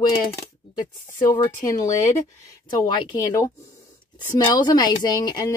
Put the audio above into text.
With the silver tin lid. It's a white candle. It smells amazing. And